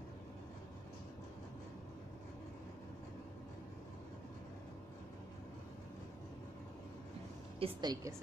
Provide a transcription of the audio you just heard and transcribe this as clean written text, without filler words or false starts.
इस तरीके से।